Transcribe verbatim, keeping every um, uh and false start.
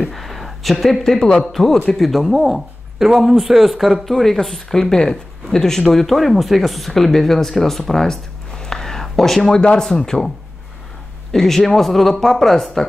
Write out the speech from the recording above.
Čia taip, taip platu, taip įdomu. Ir va mums suėjus kartu reikia susikalbėti. Net ir šitą auditoriją mums reikia susikalbėti, vienas kitą suprasti. O šeimoj dar sunkiau. Iki šeimos atrodo paprasta.